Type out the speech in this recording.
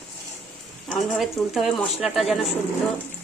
এমনভাবে তুলতে হবে মশলাটা যেন শুদ্ধ।